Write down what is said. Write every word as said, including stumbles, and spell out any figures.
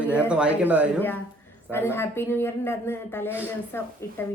നേരത്തെ വായിക്കേണ്ടതായിരുന്നു. അത് happy new ഇയറിന്റെ അന്ന് തലേ ദിവസം ഇട്ട.